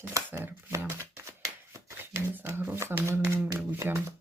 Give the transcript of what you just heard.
Серпня. Чи є загроза мирним людям?